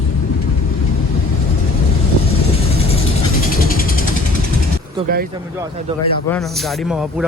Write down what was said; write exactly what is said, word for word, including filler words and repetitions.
તો ગાઈસ, તમે જો આશા, તો ગાઈસ, આપણે ગાડીમાં પૂરા.